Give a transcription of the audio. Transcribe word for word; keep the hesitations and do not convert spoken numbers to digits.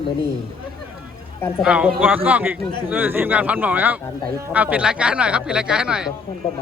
มื้อนี้ การแสดง เอาหัวกล้องอีกเออทีมงานพันหมอครับ เอาปิดรายการให้หน่อยครับปิดรายการให้หน่อย